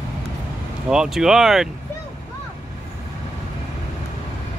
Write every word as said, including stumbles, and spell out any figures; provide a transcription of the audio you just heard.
Oh, too hard.